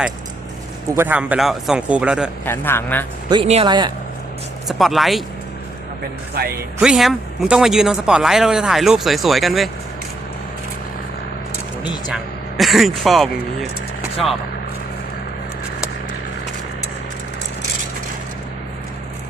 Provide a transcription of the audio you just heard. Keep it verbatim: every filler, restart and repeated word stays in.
กูก็ทำไปแล้ว ส่งครูไปแล้วด้วย แผนผังนะ เฮ้ย นี่อะไรอะสปอตไลท์ มันเป็นไฟ เฮ้ยแฮม มึงต้องมายืนตรงสปอตไลท์เราจะถ่ายรูปสวยๆกันเว้ย โหนี่จัง พ่อมึงนี่ ชอบอ่ะ